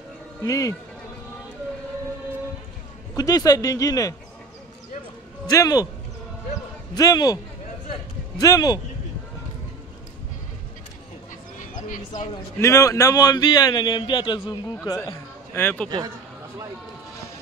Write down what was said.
Ni kuja hii side ingine. Jemo. Jemo. Jemo. Namwambia ananiambia atazunguka. Popo.